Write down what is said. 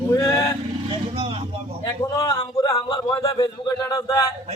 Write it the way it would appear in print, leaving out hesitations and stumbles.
এখনো আমগুলো হামলার ভয় দেয়, ফেসবুকে স্ট্যাটাস দেয়।